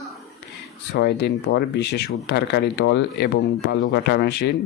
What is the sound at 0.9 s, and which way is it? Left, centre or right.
Speech, left.